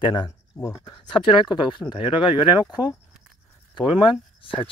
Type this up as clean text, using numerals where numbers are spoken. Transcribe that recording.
때는 뭐 삽질할 것도 없습니다. 여러 가지 요래 놓고 돌만 살짝.